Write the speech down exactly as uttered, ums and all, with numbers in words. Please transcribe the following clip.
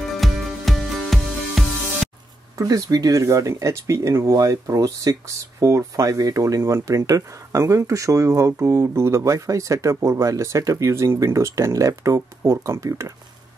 Today's video is regarding H P Envy Pro six four five eight all-in-one printer. I'm going to show you how to do the Wi-Fi setup or wireless setup using Windows ten laptop or computer.